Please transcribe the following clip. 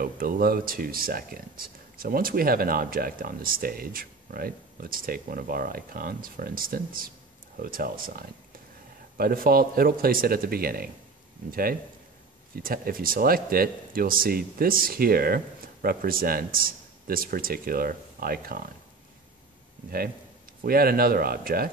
Below 2 seconds. So once we have an object on the stage, right, let's take one of our icons, for instance, hotel sign. By default, it'll place it at the beginning, okay? If you select it, you'll see this here represents this particular icon, okay? If we add another object,